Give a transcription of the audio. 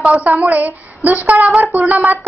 पावसामुळे दुष्काळावर पूर्ण मात.